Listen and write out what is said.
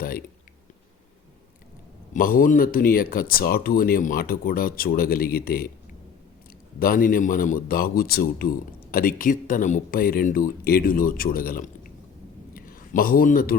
మహోన్నతుని యొక్క చాటు అనే మాట కూడా చూడగలిగితే దానిని మనము దాగుచోటు, అది కీర్తన 32:7లో చూడగలం. మహోన్నతుడు.